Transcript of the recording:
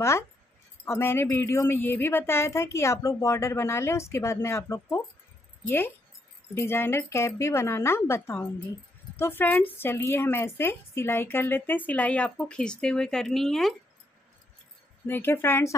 बाद, और मैंने वीडियो में ये भी बताया था कि आप लोग बॉर्डर बना लें, उसके बाद मैं आप लोग को ये डिज़ाइनर कैप भी बनाना बताऊंगी। तो फ्रेंड्स चलिए हम ऐसे सिलाई कर लेते हैं। सिलाई आपको खींचते हुए करनी है। देखिए फ्रेंड्स,